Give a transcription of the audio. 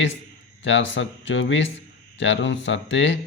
4 7 24, 4 7।